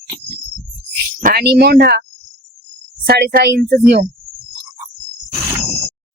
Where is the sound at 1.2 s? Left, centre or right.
Right.